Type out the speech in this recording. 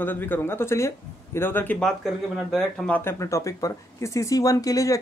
मदद भी करूंगा। तो चलिए इधर उधर की बात करके बिना डायरेक्ट हम आते हैं अपने टॉपिक पर कि CC1 के लिए जो।